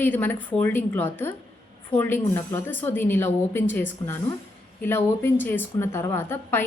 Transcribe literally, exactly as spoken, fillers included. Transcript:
ఇది మనకు folding cloth, folding ఉన్న క్లాత్. సో దీన్ని ఇలా ఓపెన్ చేసుకున్నాను. ఇలా ఓపెన్ చేసుకున్న తర్వాత పై.